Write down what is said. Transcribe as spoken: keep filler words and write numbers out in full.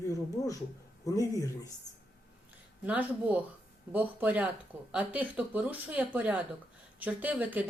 Віру Божу у невірність. Наш Бог – Бог порядку, а тих, хто порушує порядок, чорти викидають.